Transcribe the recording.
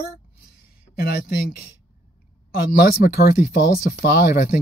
And I think unless McCarthy falls to 5, I think